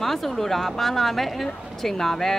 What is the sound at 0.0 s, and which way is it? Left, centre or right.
Speech, centre.